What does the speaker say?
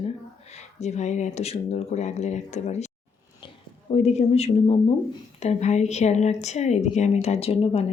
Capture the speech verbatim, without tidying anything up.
না যে ভাইয়ের এত সুন্দর করে আগলে রাখতে পারিস। ওইদিকে আমার সোনা মাম্মাম তার ভাইয়ের খেয়াল রাখছে, আর এদিকে আমি তার জন্য বানাই।